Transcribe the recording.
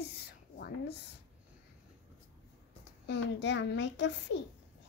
Ones, and then make a feet.